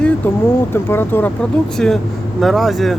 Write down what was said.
Тому температура продукції наразі.